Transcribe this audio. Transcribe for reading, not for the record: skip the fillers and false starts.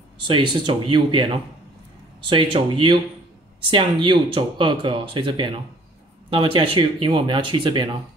所以是走右边哦，所以走右，向右走2格哦，所以这边哦。那么接下去，因为我们要去这边哦。